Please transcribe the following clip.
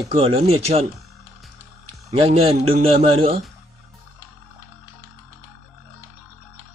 Cửa lớn liệt trận. Nhanh lên, đừng lề mề nữa.